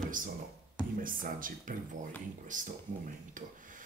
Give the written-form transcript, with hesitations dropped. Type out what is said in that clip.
Quali sono i messaggi per voi in questo momento.